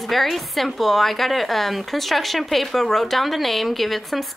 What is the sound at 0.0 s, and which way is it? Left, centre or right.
Speech, centre.